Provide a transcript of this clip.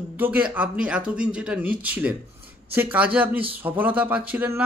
উদ্যোগে আপনি এতদিন যেটা নিচ্ছিলেন সে কাজে আপনি সফলতা পাচ্ছিলেন না।